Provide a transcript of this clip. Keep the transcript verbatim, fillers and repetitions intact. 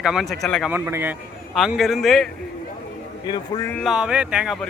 Comment செக்ஷனில் comment பண்ணுங்கள். அங்கேருந்து இது ஃபுல்லாகவே தேங்காய் பறிப்பு.